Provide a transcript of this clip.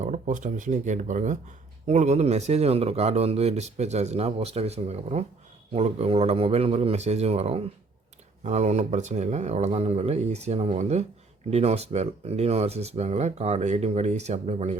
கூட போஸ்ட் ஆஃபீஸ்லேயும் கேட்டு பாருங்கள். உங்களுக்கு வந்து மெசேஜும் வந்துடும். கார்டு வந்து டிஸ்பேச் ஆச்சுன்னா போஸ்ட் ஆஃபீஸ் வந்ததுக்கப்புறம் உங்களுக்கு உங்களோட மொபைல் நம்பருக்கு மெசேஜும் வரும். அதனால் ஒன்றும் பிரச்சனை இல்லை. அவ்வளோதான் நண்பர்களே. ஈஸியாக நம்ம வந்து இந்தியன் ஓவர்சீஸ் பேங்கில் card, ATM card ஈஸியாக அப்ளை பண்ணிக்கலாம்.